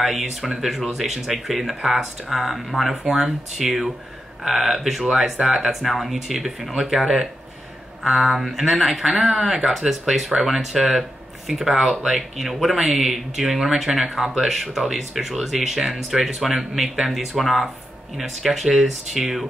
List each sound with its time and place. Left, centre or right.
0.0 s speech: centre
5.4 s speech: centre
5.7 s speech: centre